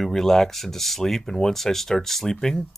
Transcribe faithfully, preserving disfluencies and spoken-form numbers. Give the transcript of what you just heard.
Relax and to sleep. And once I start sleeping,